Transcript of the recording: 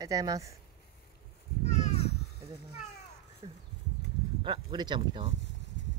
ようございます。おはようございます。あら、グレちゃんも来た。